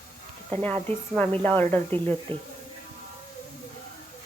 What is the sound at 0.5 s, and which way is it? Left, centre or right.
Speech, centre.